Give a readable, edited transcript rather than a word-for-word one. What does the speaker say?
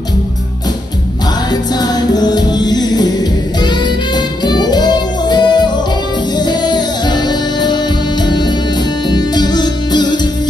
My time of year. Oh, yeah. Do, do.